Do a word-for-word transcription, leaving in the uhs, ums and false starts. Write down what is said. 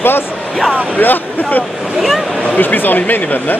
Spaß? Ja. Ja? Ja. Dir? Du spielst auch nicht Main Event, ne?